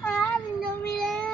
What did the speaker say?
Ah,